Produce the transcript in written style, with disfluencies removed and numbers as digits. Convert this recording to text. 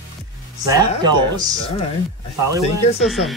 Zapdos. All right. I think I saw some.